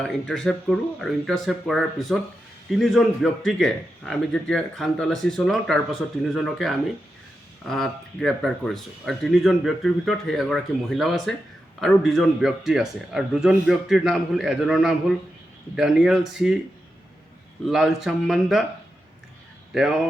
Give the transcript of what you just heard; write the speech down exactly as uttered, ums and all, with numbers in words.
Intercept কৰোঁ আৰু intercept কৰাৰ পিছত তিনিজন ব্যক্তিকে আমি যেতিয়া খান তালাচী চলাওঁ, তাৰ পাছত তিনিজনকে আমি গ্ৰেপ্তাৰ কৰিছোঁ। আৰু তিনিজন ব্যক্তিৰ ভিতৰত সেই এগৰাকী মহিলাও আছে আৰু দুজন ব্যক্তি আছে। আৰু দুজন ব্যক্তিৰ নাম হ'ল, এজনৰ নাম হ'ল ডানিয়েল চি লালচাম্মান্দা, তেওঁ।